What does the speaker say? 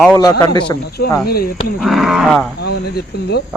ఆవుల కండిషన్. చూడండి మీరు ఎట్లుందో చూడండి. ఆవు అనేది ఎట్లుందో.